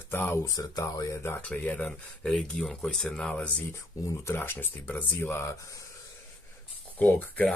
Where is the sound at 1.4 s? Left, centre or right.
Left.